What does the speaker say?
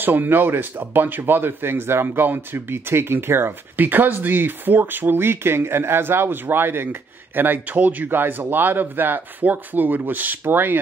Also noticed a bunch of other things that I'm going to be taking care of. Because the forks were leaking, and as I was riding, and I told you guys a lot of that fork fluid was spraying.